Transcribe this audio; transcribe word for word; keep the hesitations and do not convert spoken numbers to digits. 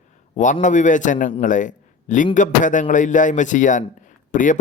വർണ്ണവിവേചനങ്ങളെ, ലിംഗഭേദങ്ങളെ ഇല്ലായ്മ ചെയ്യാൻ പ്രിയപ്പെട്ട.